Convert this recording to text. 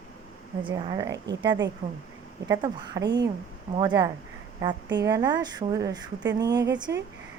যে আর এটা দেখুন, এটা তো ভারী মজার। রাত্রিবেলা শুতে নিয়ে গেছি।